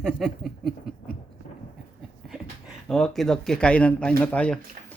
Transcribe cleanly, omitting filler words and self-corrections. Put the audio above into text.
Okay, kainan tayo na tayo.